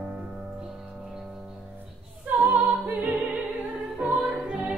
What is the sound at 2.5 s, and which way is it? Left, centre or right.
Opera, right.